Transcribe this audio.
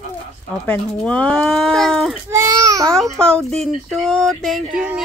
Open. Wow! Pau-pau din to. Thank you,